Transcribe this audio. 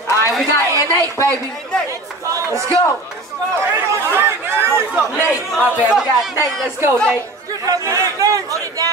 All right, we got N8, baby. Let's go. Nate, my bad. We got Nate. Let's go, Nate.